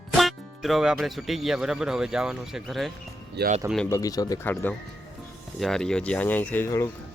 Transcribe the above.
મિત્રો, હવે આપણે છૂટી ગયા, બરાબર. હવે જવાનું છે ઘરે. જ્યાં તમને બગીચો દેખાડ દઉં. જ્યાં રહ્યો, હજી અહીંયા છે થોડુંક.